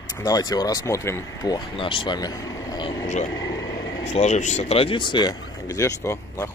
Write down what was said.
Давайте его рассмотрим по нашей с вами уже сложившейся традиции, где что находится.